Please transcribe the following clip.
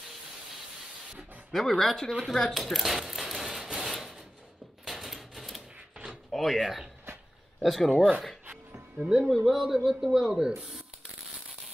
Then we ratchet it with the ratchet strap. Oh yeah, that's gonna work. And then we weld it with the welder.